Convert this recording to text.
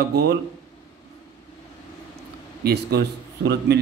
गोल, ये इसको सूरत में।